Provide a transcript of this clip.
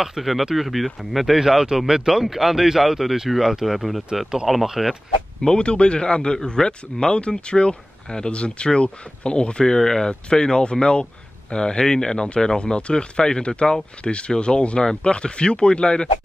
Prachtige natuurgebieden. Met deze auto, met dank aan deze auto, deze huurauto, hebben we het toch allemaal gered. Momenteel bezig aan de Red Mountain Trail. Dat is een trail van ongeveer 2,5 mijl heen en dan 2,5 mijl terug, 5 in totaal. Deze trail zal ons naar een prachtig viewpoint leiden.